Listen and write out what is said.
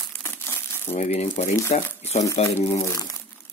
Como vienen 40 y son todas del mismo modelo.